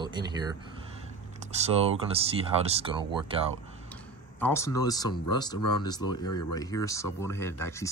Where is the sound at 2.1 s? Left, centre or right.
Centre.